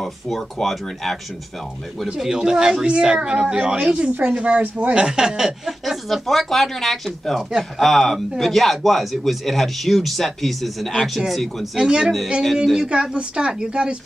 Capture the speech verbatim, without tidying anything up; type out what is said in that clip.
A four-quadrant action film. It would appeal to Do, do I every segment of the audience. An Asian friend of ours voice. This is a four-quadrant action film. Yeah. Um, but yeah, it was. It was. It had huge set pieces and action sequences. And yet, and, in the, and the, and you got Lestat. You got his